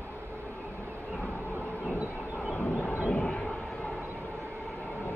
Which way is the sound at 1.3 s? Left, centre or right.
Centre.